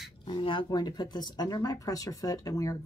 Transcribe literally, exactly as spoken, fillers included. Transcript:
I'm now going to put this under my presser foot, and we are